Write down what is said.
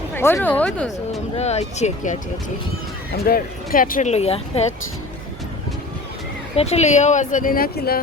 ওই তো, ওই তো। আমরা আইছি কি আছি আছি আমরা ক্যাটরে লইয়া, পেটে লইয়াও আজ জানি না কিলা।